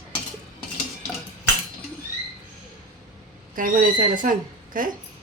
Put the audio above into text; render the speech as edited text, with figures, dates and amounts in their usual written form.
काय म्हणायचं याला सांग काय.